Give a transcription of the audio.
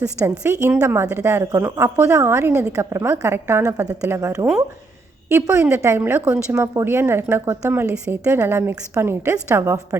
Consistency இந்த மாதிரி தான் இருக்கணும். அப்போது ஆறினதுக்கப்புறமா கரெக்டான பதத்தில் வரும். இப்போ இந்த டைமில் கொஞ்சமாக பொடியாக நறுக்கின கொத்தமல்லி சேர்த்து நல்லா மிக்ஸ் பண்ணிவிட்டு ஸ்டவ் ஆஃப் பண்ணி.